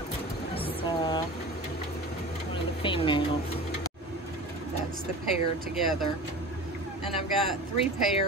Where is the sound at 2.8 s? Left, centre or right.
Centre.